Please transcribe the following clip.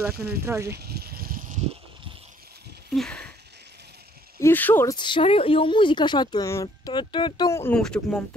Dacă nu-l trage. E shorts și are e o muzică așa. Nu știu cum am.